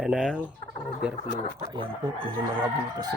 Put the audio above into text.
Ng overflow. Ayan po, may mga butas.